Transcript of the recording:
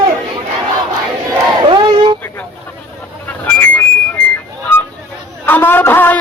আমার ভাই।